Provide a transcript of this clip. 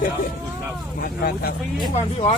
ครับ วันพี่อ๋อ